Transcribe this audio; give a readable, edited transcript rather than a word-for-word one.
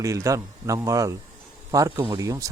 தான் நம்மால் பார்க்க முடியும்.